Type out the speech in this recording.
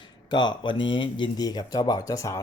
ก็วันนี้ยินดีกับเจ้าบ่าวเจ้าสาว